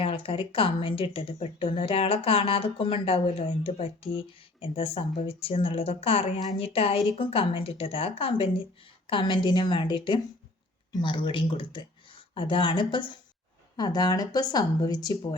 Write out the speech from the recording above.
ആൾക്കാർ കമന്റ് ഇട്ടത്. പെട്ടെന്ന് ഒരാളെ കാണാതെ നിൽക്കുമ്പോൾ ഉണ്ടാവുമല്ലോ, എന്ത് പറ്റി, എന്താ സംഭവിച്ചെന്നുള്ളതൊക്കെ അറിയാഞ്ഞിട്ടായിരിക്കും കമന്റ് ഇട്ടത്. ആ കമൻറ്റിനും വേണ്ടിയിട്ട് മറുപടിയും കൊടുത്ത്. അതാണിപ്പോൾ സംഭവിച്ചു പോയത്.